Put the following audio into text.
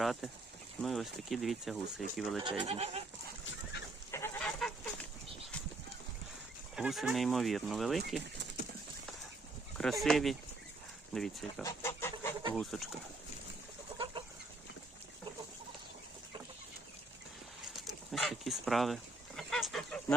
Ну і ось такі, дивіться, гуси, які величезні. Гуси неймовірно великі, красиві. Дивіться, яка гусочка. Ось такі справи.